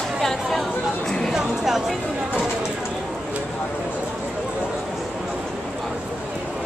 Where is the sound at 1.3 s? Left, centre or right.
Centre.